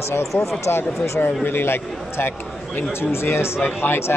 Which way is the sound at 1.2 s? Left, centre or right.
Left.